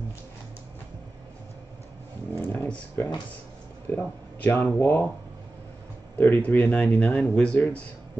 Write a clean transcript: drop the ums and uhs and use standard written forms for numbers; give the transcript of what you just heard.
Very nice. Congrats, Phil. John Wall, 33 of 99. Wizards.